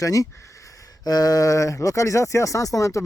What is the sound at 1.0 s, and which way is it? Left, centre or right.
Speech, left.